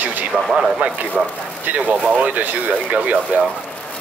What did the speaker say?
收钱慢慢来，莫急啊。这张500我一定收啊，应该为后壁。